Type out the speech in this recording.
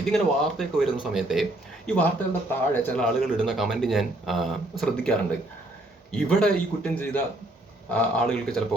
ഇതിങ്ങനെ വാർത്തയൊക്കെ വരുന്ന സമയത്തെ ഈ വാർത്തകളുടെ താഴെ ചില ആളുകൾ ഇടുന്ന കമന്റ് ഞാൻ ശ്രദ്ധിക്കാറുണ്ട്. ഇവിടെ ഈ കുറ്റം ചെയ്ത ആളുകൾക്ക് ചിലപ്പോൾ